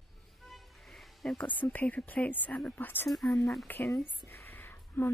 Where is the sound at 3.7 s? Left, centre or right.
Left.